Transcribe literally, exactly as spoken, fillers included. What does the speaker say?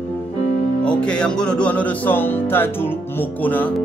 Okay, I'm gonna do another song titled Mokona.